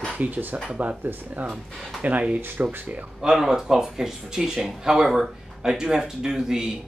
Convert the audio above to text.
To teach us about this NIH stroke scale. Well, I don't know about the qualifications for teaching. However, I do have to do the